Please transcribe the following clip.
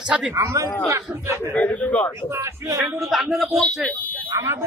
স্বাধীন। আপনারা বলছেন।